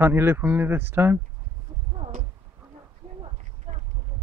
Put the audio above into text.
Can't you live with me this time? Because I have too much stuff.